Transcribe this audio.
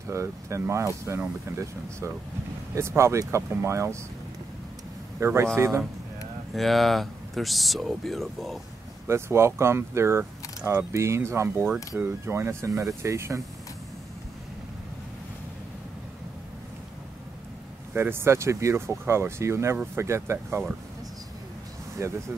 To 10 miles, depending on the conditions. So it's probably a couple miles. Everybody see them? Yeah. Yeah, they're so beautiful. Let's welcome their beings on board to join us in meditation. That is such a beautiful color. So you'll never forget that color. This is huge. Yeah, this is.